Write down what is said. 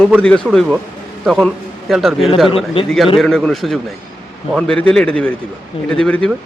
উপর দিকে শুরু হইব তখন তেলটা আর বেরোতে পারবে না, এদিকে আর বেরোনোর কোনো সুযোগ নাই। তখন বেরোতে হলে এটা দিয়ে বেরোতে হবে, এটা দিয়ে বেরোতে হবে।